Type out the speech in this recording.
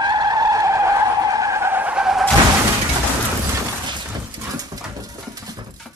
(no speech)